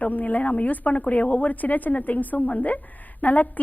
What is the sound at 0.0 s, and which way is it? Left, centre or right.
A woman's voice, left.